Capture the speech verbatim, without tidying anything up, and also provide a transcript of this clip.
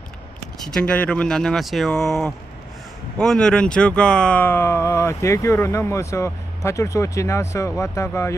시청자 여러분 안녕하세요. 오늘은 제가 대교로 넘어서 파출소 지나서 왔다가.